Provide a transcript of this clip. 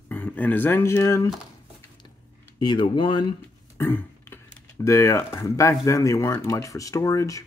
And his engine, either one. They back then they weren't much for storage.